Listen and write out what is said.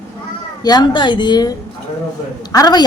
ఎంత ఇది? 60.